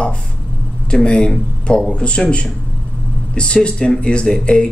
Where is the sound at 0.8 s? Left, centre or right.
Centre.